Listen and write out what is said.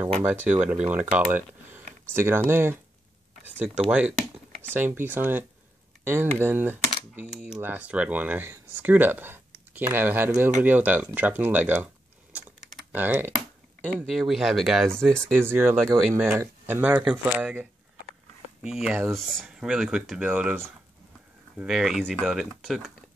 Or 1x2, whatever you want to call it. Stick it on there. Stick the white same piece on it. And then the last red one. I screwed up. Can't have a how to build video without dropping the Lego. Alright. And there we have it, guys. This is your Lego American flag. Yeah, it was really quick to build. It was very easy build. It took